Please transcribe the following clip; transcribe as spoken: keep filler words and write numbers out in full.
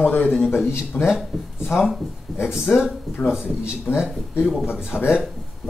얻어야 되니까 이십분의 삼 엑스 플러스 이십분의 일 곱하기 사백.